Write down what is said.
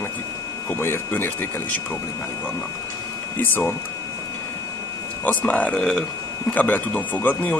Neki komoly önértékelési problémái vannak. Viszont azt már inkább el tudom fogadni,